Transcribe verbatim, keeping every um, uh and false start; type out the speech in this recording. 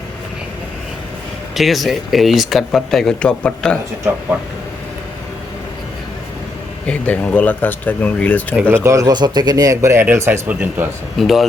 ঠিক আছে, এই স্কার্ট পার্টটা, টপ পার্টটা। হচ্ছে টপ পার্ট। এই দেখেন গলা কাজটা একদম রিয়েল। এগুলো দশ বছর থেকে নিয়ে একবার অ্যাডাল্ট সাইজ পর্যন্ত আছে। দশ।